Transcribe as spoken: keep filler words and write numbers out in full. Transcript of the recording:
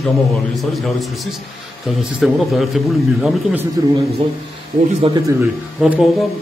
გამავალი, ეს არის გარიცხვის სისტემურად დაერთებული მილი. ამიტომ ეს მილი უნდა იყოს ყოველთვის დაკეტილი. რა თქმა უნდა.